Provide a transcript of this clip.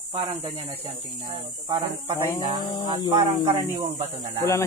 Parang ganyan na siyang tingnan. Parang patay na at parang karaniwang bato na lang. Wala na.